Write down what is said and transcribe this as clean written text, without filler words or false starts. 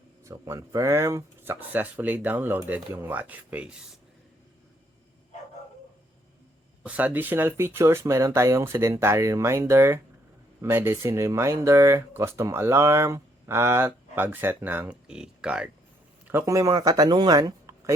So, confirm, successfully downloaded yung watch face. Sa additional features, meron tayong sedentary reminder, medicine reminder, custom alarm, at pag-set ng e-card. So, kung may mga katanungan, kayo